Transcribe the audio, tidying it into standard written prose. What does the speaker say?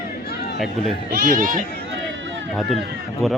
এক গোলে এগিয়ে রয়েছে ভাদুল গোরা।